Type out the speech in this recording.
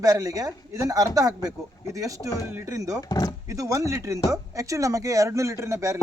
ಬ್ಯಾರಲಿಗೆ ಇದನ್ನು ಅರ್ಧ ಹಾಕಬೇಕು. ಇದು ಎಷ್ಟು ಲೀಟ್ರಿಂದು? ಇದು 1 ಲೀಟ್ರಿಂದು. ಆ್ಯಕ್ಚುಲಿ ನಮಗೆ 2 ಲೀಟ್ರಿನ ಬ್ಯಾರಲ್.